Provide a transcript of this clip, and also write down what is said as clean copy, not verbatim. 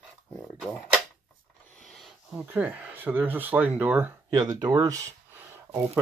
There we go. Okay, so there's a sliding door. Yeah, the doors open.